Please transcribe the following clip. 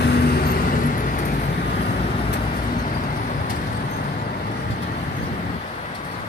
(no speech)